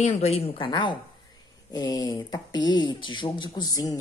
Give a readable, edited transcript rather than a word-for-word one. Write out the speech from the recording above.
Vendo aí no canal, tapete, jogo de cozinha.